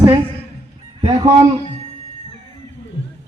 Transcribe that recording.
এখন।